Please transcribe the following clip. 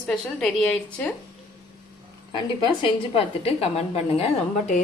Special ready ஆயிடுச்சு. கண்டிப்பாக செஞ்சு பார்த்துட்டு கமெண்ட் பண்ணுங்கள். ரொம்ப.